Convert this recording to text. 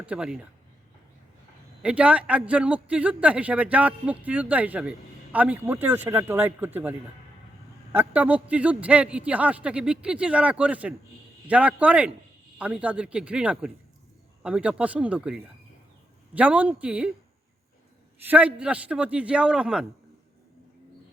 করতে পারি না। এটা একজন মুক্তিযোদ্ধা হিসেবে, জাত মুক্তিযোদ্ধা হিসেবে আমি মোটেও সেটা টলারেট করতে পারি না। একটা মুক্তিযুদ্ধের ইতিহাসটাকে বিকৃতি যারা করেছেন, যারা করেন, আমি তাদেরকে ঘৃণা করি, আমি এটা পছন্দ করি না। যেমনকি শহীদ রাষ্ট্রপতি জিয়াউর রহমান।